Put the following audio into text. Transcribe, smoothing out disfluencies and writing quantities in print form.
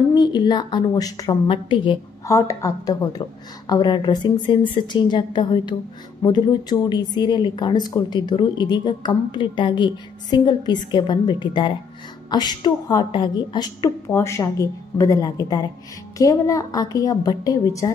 ಕಮ್ಮಿ ಇಲ್ಲ ಅನ್ನುವಷ್ಟರ ಮಟ್ಟಿಗೆ ಹಾಟ್ ಆಗ್ತಾ ಹೋದರು. ಅವರ dressing sense change ಆಗ್ತಾ ಹೋಯಿತು. ಮೊದಲು ಚೂಡಿ ಸೀರೆಯಲ್ಲಿ ಕಾಣಿಸ್ಕೊಳ್ತಿದ್ದರು, ಇದೀಗ ಕಂಪ್ಲೀಟಾಗಿ ಸಿಂಗಲ್ ಪೀಸ್ಗೆ ಬಂದುಬಿಟ್ಟಿದ್ದಾರೆ. ಅಷ್ಟು ಹಾಟ್ ಆಗಿ, ಅಷ್ಟು ಪಾಶ್ ಆಗಿ ಬದಲಾಗಿದ್ದಾರೆ. ಕೇವಲ ಆಕೆಯ ಬಟ್ಟೆ ವಿಚಾರ.